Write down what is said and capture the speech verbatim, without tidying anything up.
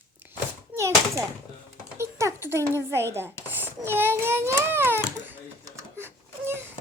Nie chcę. I tak tutaj nie wejdę. Nie, nie, nie. Nie.